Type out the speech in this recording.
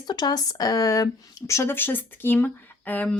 Jest to czas przede wszystkim